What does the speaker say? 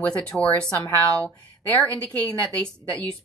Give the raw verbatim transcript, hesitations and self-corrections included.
With a Taurus somehow. They are indicating that they that you